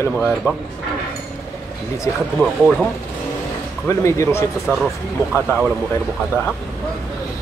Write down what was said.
المغاربة اللي تيخدموا عقولهم قبل ما يديروا شي تصرف، مقاطعه ولا غير مقاطعه.